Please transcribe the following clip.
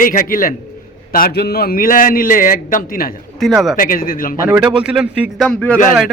এই খাকিলেন তার জন্য মিলায় নিলে একদম 3000। 3000 প্যাকেজ দিয়ে দিলাম। মানে ওইটা বলছিলেন ফিক্স দাম 2000, এটা।